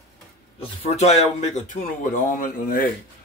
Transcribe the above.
This is the first time I ever make a tuna with an omelet and an egg.